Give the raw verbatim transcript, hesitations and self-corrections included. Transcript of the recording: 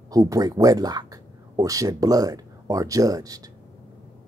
Who break wedlock or shed blood are judged.